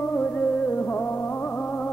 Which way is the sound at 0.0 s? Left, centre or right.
Centre.